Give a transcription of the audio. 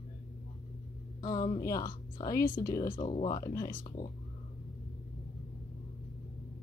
Yeah, so I used to do this a lot in high school.